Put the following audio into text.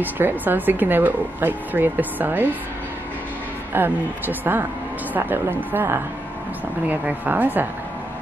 Strips. I was thinking they were like three of this size. Just that little length there. It's not going to go very far, is it?